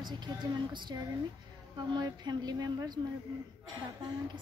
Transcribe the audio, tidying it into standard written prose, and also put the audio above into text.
ଶିକ୍ଷୟିତ୍ରୀମାନଙ୍କୁ ଶ୍ରେୟ ଦେମି ଆଉ ମୋର ଫ୍ୟାମିଲି ମେମ୍ବର୍ସ, ମୋର ବାପା ମାଆକେ।